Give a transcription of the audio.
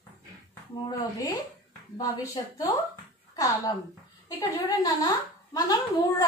మూడోది భవిష్యత్తు కాలం. ఇక్కడ చూడండి నాన్న, మనం మూడు